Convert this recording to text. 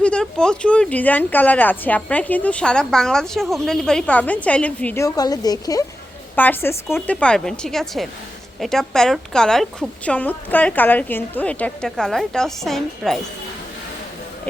ভিতর প্রচুর design colour আছে। আপনারা কিন্তু সারা বাংলাদেশে হোম ডেলিভারি পাবেন, চাইলে ভিডিও কলে দেখে পারচেস করতে পারবেন, ঠিক আছে? এটা প্যারট কালার, খুব চমৎকার কালার কিন্তু। এটা একটা কালার, এটাও সেম প্রাইস।